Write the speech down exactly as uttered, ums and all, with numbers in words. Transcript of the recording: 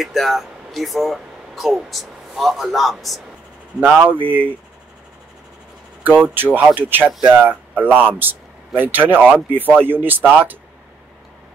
The default codes or alarms. Now we go to how to check the alarms. When you turn it on before unit start,